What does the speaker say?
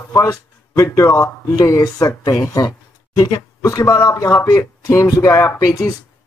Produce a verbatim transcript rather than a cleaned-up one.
First withdraw ले सकते हैं, ठीक है। उसके बाद आप यहाँ पे थीम्स वगैरह, पेजेस।